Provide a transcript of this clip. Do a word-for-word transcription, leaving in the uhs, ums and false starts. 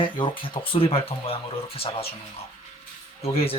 이렇게 독수리 발톱 모양으로 이렇게 잡아주는 거. 요게 이제.